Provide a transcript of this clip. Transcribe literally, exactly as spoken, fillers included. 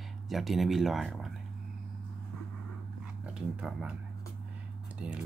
Giá trị này bị loại các bạn này, giá trị thỏa mãn này, giá trị này.